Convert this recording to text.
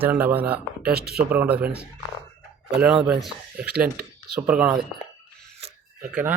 తినండి, టేస్ట్ సూపర్గా ఉంటుంది ఫ్రెండ్స్. భలే ఉన్నది ఫ్రెండ్స్, ఎక్సలెంట్, సూపర్గా ఉన్నది. ఓకేనా?